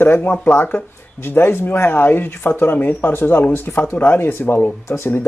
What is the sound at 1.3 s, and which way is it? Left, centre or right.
Speech, left.